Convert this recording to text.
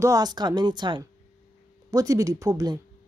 Don ask am many times, wetin be the problem?